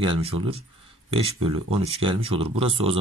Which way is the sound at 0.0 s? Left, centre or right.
Centre.